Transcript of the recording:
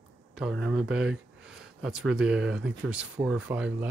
Dollarama bag. That's where the, I think there's 4 or 5 left.